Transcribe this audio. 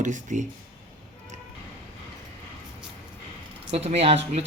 মরিচ দিয়ে। প্রথমে আঁশগুলো।